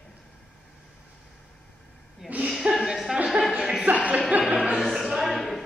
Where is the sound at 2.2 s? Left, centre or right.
Centre.